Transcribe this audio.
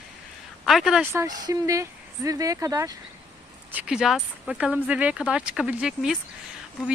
Arkadaşlar şimdi zirveye kadar çıkacağız. Bakalım zirveye kadar çıkabilecek miyiz? Bu